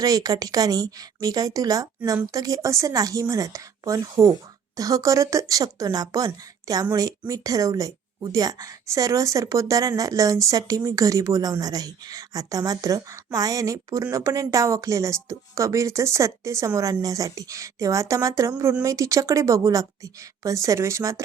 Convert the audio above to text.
एका ठिकाणी. मी काय तुला नमतं घे असं नाही म्हणत, पण हो तह करत शकतो ना आपण. त्यामुळे मी ठरवलंय, उद्या सर्व सरपोतदारांना लंचसाठी मी घरी बोलावणार आहे. आता मात्र मायाने पूर्णपणे डाव आखलेला असतो कबीरचं सत्य समोर आणण्यासाठी. तेव्हा आता मात्र मृण्मयी तिच्याकडे बघू लागते, पण सर्वेश मात्र.